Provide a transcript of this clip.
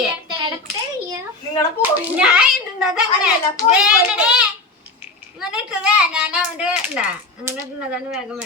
നിങ്ങളെ പോയി. ഞാൻ ഇടുന്നത് അങ്ങനെ. അല്ലല്ല, പോയി, പോയി, ഇങ്ങനെ ഇട്ടതേ ഞാൻ അവന്റെ എന്താ അങ്ങനെ ഇടുന്നതാണ് വേഗം.